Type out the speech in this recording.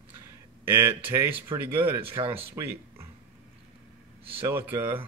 It tastes pretty good. It's kind of sweet. Silica.